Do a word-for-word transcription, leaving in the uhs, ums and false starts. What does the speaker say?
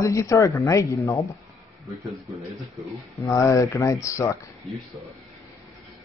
Did you throw a grenade, you knob? Because grenades are cool. No, grenades suck. You suck.